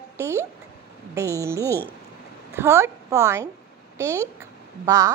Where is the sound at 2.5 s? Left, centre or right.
Centre.